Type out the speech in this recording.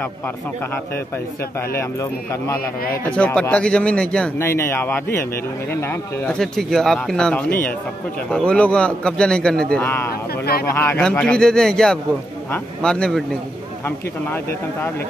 अब परसों कहाँ थे, पर इससे पहले हम लोग मुकदमा लड़ रहे थे। अच्छा, वो पट्टा की जमीन है क्या? नहीं, आबादी है मेरी, मेरे नाम से। अच्छा ठीक है, आपके नाम से है सब कुछ है। तो वो लोग कब्जा नहीं करने दे रहे? हाँ, वो लोग वहाँ धमकी भी देते हैं क्या आपको? हाँ, मारने पीटने की धमकी तो ना देते साहब।